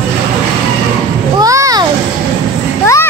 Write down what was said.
Wow!